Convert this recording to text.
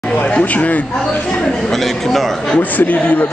What's your name? My name Kennard. What city do you live